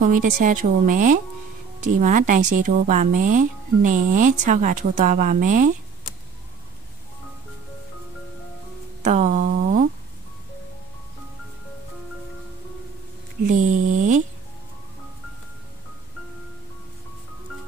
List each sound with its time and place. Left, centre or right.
0.0 s speech: right
9.0 s speech: right
13.5 s speech: right